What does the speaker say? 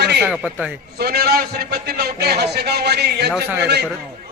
सांगा, पत्ता आहे. सोनेराव श्रीपती नवटे, हासेगाववाडी. नाव सांगायचं परत.